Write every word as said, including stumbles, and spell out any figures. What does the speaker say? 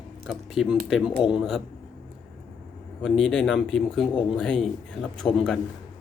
กับพิมพ์เต็มองค์นะครับ วันนี้ได้นำพิมพ์ครึ่งองค์มาให้รับชมกัน